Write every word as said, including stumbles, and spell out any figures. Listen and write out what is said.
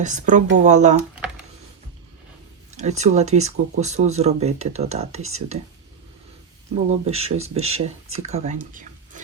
Спробувала цю латвійську косу зробити, додати сюди. Було би щось би ще цікавеньке.